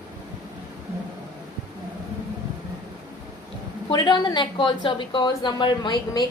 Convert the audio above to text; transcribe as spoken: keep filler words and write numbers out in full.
Put it on the neck also, because നമ്മൾ.